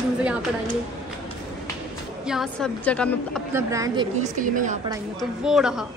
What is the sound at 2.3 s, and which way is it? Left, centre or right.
A woman's voice, centre.